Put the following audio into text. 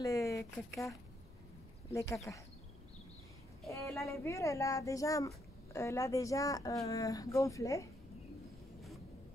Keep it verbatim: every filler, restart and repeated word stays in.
Les caca, les caca. Et la levure, elle a déjà, elle a déjà euh, gonflé.